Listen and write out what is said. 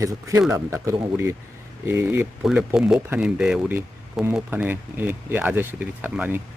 계속 키우랍니다. 그동안 우리 이 본래 봄 모판인데 우리 봄 모판에 이 아저씨들이 참 많이.